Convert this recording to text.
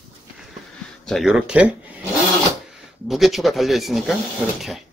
자, 요렇게 무게추가 달려 있으니까 이렇게.